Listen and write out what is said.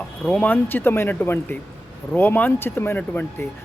రోమాంచితమైనటువంటి.